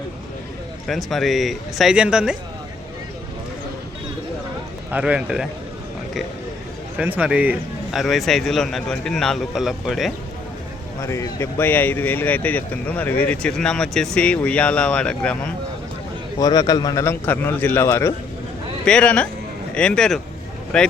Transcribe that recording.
Friends, మరి size ఎంత ఉంది? 60 ఉంటుందా? ఓకే ఫ్రెండ్స్, మరి 60 సైజులో ఉన్నటువంటి 4 పళ్ళ కోడే మరి 75,000గా అయితే చెప్తుండ్రు. మరి వీరి చిరునామా వచ్చేసి ఉయ్యాలవాడ గ్రామం, ఓర్వకల్ మండలం, కర్నూలు జిల్లా వారు. పేరేనా? ఏం పేరు? రైతు.